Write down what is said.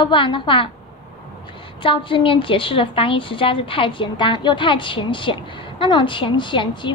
要不然的话，照字面解释的翻译实在是太简单又太浅显，那种浅显几。